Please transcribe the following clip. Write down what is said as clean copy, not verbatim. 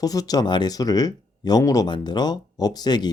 소수점 아래 수를 0으로 만들어 없애기.